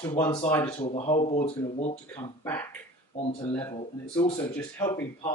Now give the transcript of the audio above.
To one side at all. The whole board's going to want to come back onto level, and it's also just helping